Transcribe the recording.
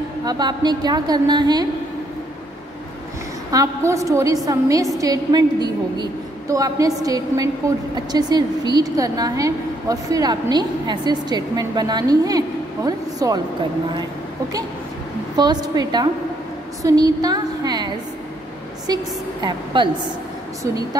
अब आपने क्या करना है, आपको स्टोरी सम में स्टेटमेंट दी होगी, तो आपने स्टेटमेंट को अच्छे से रीड करना है और फिर आपने ऐसे स्टेटमेंट बनानी है और सॉल्व करना है। ओके, फर्स्ट बेटा, Sunita has 6 apples. Sunita.